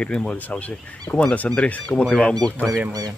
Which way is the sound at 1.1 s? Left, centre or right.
Left.